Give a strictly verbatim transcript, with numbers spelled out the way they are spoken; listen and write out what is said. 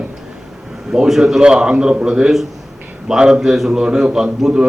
భవిష్యత్తులో ఆంధ్రప్రదేశ్ భారతదేశంలోనే ఒక అద్భుతమైన.